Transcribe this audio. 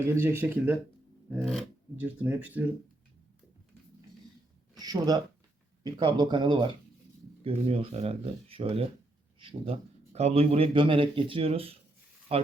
Gelecek şekilde cırtına yapıştırıyorum. Şurada bir kablo kanalı var. Görünüyor herhalde. Şöyle şurada. Kabloyu buraya gömerek getiriyoruz.